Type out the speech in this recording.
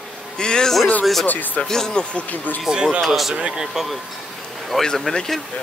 He is in the baseball. Batista He's in the fucking baseball world class. Dominican Republic. Oh, he's Dominican? Yeah.